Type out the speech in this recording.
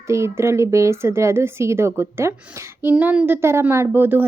ಇದರಲ್ಲಿ ಬೇಯಿಸಿದ್ರೆ ಅದು ಸೀದೋಗುತ್ತೆ. ಇನ್ನೊಂದು ಥರ ಮಾಡ್ಬೋದು.